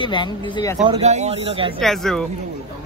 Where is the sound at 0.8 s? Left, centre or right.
Centre.